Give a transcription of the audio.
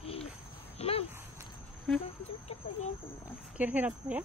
Mom, yo quiero ir a jugar. ¿Quieres ir a playa?